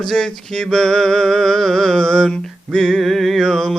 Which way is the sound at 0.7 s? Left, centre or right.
Centre.